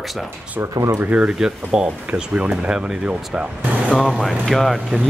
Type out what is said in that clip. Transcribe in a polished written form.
Now. So we're coming over here to get a bulb because we don't even have any of the old style. Oh my God, can